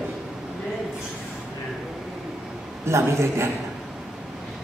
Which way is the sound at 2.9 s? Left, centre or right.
Right.